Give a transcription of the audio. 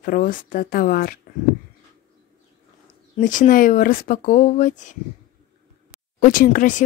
Просто товар. Начинаю его распаковывать. Очень красиво.